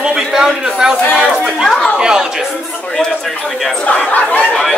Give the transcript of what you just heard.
Will be found in 1,000 years by future archaeologists. Or either turns into gasoline.